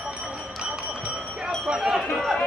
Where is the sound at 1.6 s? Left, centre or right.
Centre.